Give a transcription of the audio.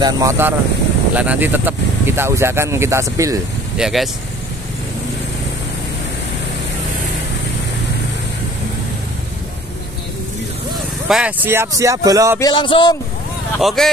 Dan motor lah nanti tetap kita usahakan kita sepil ya guys. Peh, siap-siap bolo piye langsung. Oke.